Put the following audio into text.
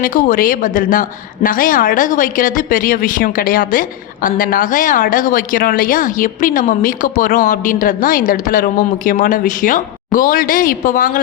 எனக்கு ஒரே பதில் தான், நகையை அடகு வைக்கிறது பெரிய விஷயம் கிடையாது. அந்த நகையை அடகு வைக்கிறோம் இல்லையா, எப்படி நம்ம மீட்க போகிறோம் அப்படின்றது தான் இந்த இடத்துல ரொம்ப முக்கியமான விஷயம். கோல்டு இப்போ வாங்கலாம்.